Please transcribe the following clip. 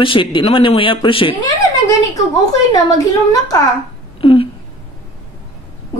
Appreciate, di naman nimo i-appreciate. Hindi na gani kog okay na, maghilom na ka.